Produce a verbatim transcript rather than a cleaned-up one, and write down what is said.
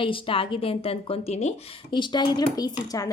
ಇಷ್ಟ ಆಗಿದೆ ಅಂತ ಅಂದ್ಕೊತೀನಿ. ಇಷ್ಟ ಆಗಿದ್ರೆ ಪ್ಲೀಸ್ ಈ ಚಾನಲ್.